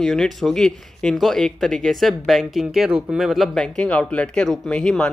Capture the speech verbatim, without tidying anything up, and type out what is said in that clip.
Units होगी इनको एक तरीके से बैंकिंग के रूप में, मतलब बैंकिंग आउटलेट के रूप में ही माना।